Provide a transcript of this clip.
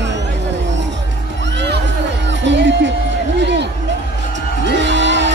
Only pick. Here we go.